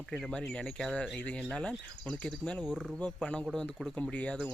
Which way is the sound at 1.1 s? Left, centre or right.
Left.